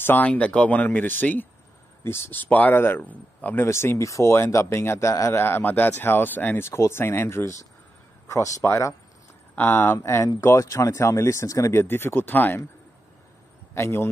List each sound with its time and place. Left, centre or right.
0.0 s a man's voice: left
5.4 s a man's voice: left
9.6 s speech: left
9.9 s a man's voice: left
11.7 s speech: left
13.7 s a man's voice: left